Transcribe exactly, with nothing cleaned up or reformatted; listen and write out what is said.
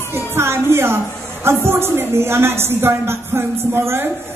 Time here. Unfortunately, I'm actually going back home tomorrow.